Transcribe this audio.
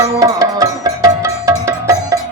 (no speech)